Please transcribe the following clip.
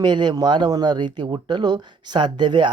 ಮೇಲೆ ಮಾನವನ ರೀತಿ ಹುಟ್ಟಲು ಸಾಧ್ಯವೇ.